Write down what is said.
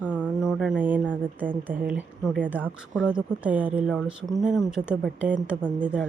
ನೋಡೋಣ ಏನಾಗುತ್ತೆ ಅಂತ ಹೇಳಿ. ನೋಡಿ, ಅದು ಹಾಕ್ಸ್ಕೊಳ್ಳೋದಕ್ಕೂ ತಯಾರಿಲ್ಲ ಅವಳು. ಸುಮ್ಮನೆ ನಮ್ಮ ಜೊತೆ ಬಟ್ಟೆ ಅಂತ ಬಂದಿದ್ದಾಳೆ.